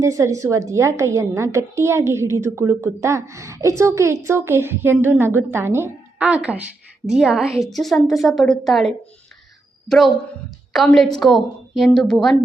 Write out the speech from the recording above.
ಸರಿಸುವ ದಿಯಾ ಕೈಯನ್ನು ಗಟ್ಟಿಯಾಗಿ ಹಿಡಿದು ಕುಲುಕುತ್ತಾ, "It's okay, it's okay" ಎಂದು ನಗುತ್ತಾನೆ ಆಕಾಶ್. ದಿಯಾ ಹೆಚ್ಚು ಸಂತಸ ಪಡುತ್ತಾಳೆ. "Bro, come, let's go" ಎಂದು ಭುವನ್.